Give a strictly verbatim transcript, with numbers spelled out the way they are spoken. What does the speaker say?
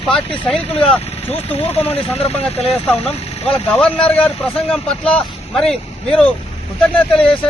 Party సైనికులుగా చూస్తూ ఊరుకోమని సందర్భంగా తెలియజేస్తా ఉన్నాం. ఇవాళ గవర్నర్ గారి ప్రసంగం పట్ల మరి మీరు కృతజ్ఞత తెలియజేసే.